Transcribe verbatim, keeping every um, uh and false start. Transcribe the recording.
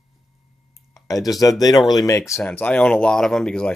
I just, they don't really make sense. I own a lot of them because I